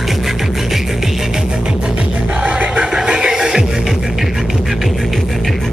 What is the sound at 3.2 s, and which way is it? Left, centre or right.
Music, right.